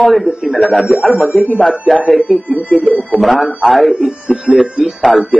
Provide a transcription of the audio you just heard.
Industry में लगा दिया। और मजे की बात क्या है कि इनके जो हुक्मरान आए इस पिछले 30 साल के।